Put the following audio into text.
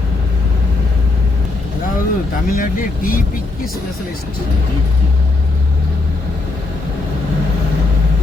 அதாவது தமிழ்நாட்டிலே டிபிக்கு ஸ்பெஷலிஸ்ட்.